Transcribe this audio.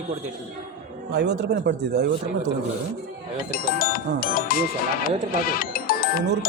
ಕೊಡ್ತೀರಿ? 50 ರೂಪಾಯಿನೇ ಪಡ್ತಿದ್ದೆ, 50 ರೂಪಾಯಿ ತೊಗೊಂತೀವಿ. 50 ರೂಪಾಯಿ. ಹಾಂ. GST ಅಲ್ಲ, 50 ರೂಪಾಯಿ ಹಾಕಿ. 100.